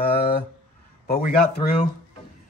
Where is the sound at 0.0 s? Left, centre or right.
Left.